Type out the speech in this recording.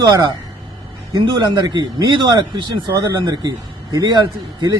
ద్వారా హిందువులందరికీ, మీ ద్వారా క్రిస్టియన్ సోదరులందరికీ.